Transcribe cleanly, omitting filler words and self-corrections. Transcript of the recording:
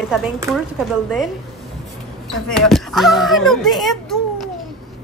Ele tá bem curto o cabelo dele. Quer ver? Ai, meu dedo!